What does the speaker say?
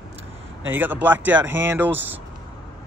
Now you got the blacked out handles.